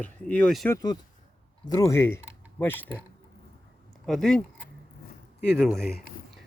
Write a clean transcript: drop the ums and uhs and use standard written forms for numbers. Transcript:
І ось тут другий. Бачите? Один і другий.